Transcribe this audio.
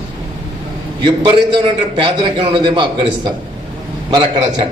విపరీతమైన పేదరికం ఉన్నదేమో ఆఫ్ఘనిస్తాన్. మరి అక్కడ చట్టం.